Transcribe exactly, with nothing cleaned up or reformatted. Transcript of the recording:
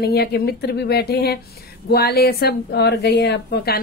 कन्हैया के मित्र भी बैठे हैं, ग्वाले सब और गैया।